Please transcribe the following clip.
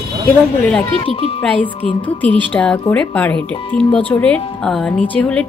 এবার বলে রাখি, টিকিট প্রাইস কিন্তু 30 টাকা করে পার হেড। 3 বছরের নিচে হলে।